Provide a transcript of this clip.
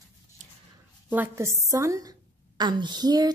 Like the sun, I'm here.